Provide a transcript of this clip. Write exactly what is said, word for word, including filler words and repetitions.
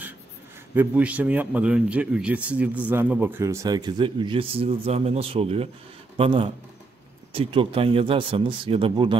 Ve bu işlemi yapmadan önce ücretsiz yıldızname bakıyoruz herkese. Ücretsiz yıldızname nasıl oluyor? Bana TikTok'tan yazarsanız ya da buradan.